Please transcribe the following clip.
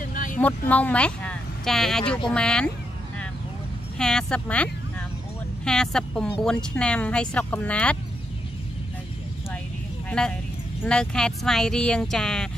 មុតមុំហ៎ចាអាយុប្រមាណ50ម៉ាន59ឆ្នាំហើយស្រុកកំណើតនៅខេត្តស្វាយរៀងចា។